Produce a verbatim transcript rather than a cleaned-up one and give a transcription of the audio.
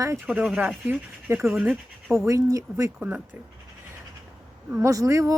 Хореографію, яку вони повинні виконати. Можливо,